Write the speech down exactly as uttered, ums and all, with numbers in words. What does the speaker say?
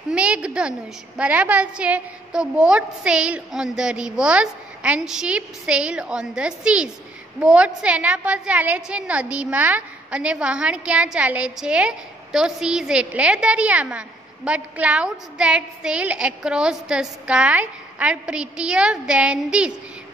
મેઘધનુષ, બરાબર છે? તો boat sail on the rivers and ship sail on the seas. Boat શેના પર ચાલે છે? નદીમાં. અને વહાણ ક્યાં ચાલે છે? તો સીઝ એટલે દરિયામાં. But clouds that sail across the sky are prettier than this.